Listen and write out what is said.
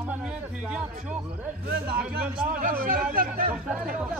Tegap yo'q.